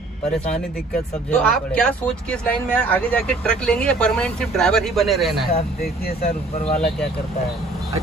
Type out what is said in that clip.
परेशानी दिक्कत सब झेलना तो आप पड़ेगा। क्या सोच के इस लाइन में आगे जाके ट्रक लेंगे या परमानेंट सिर्फ ड्राइवर ही बने रहना है? आप देखिए सर, ऊपर वाला क्या करता है।